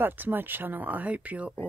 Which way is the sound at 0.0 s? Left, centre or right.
Right.